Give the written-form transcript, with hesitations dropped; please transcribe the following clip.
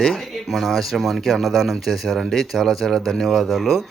మన ఆశ్రమానికి అన్నదానం చేశారండి. చాలా చాలా ధన్యవాదాలు.